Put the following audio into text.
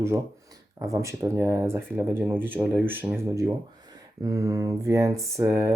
Dużo, a Wam się pewnie za chwilę będzie nudzić, o ile już się nie znudziło. Więc.